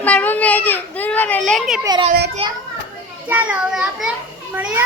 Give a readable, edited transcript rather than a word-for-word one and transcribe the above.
મારી મમ્મી હજી દુર્વાને લેંગી પહેરાવે છે. ચાલો, હવે આપણે મળીએ.